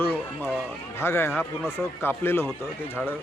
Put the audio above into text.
भाग आहे हा पूर्ण असं कापलेलं होतं ते झाडं.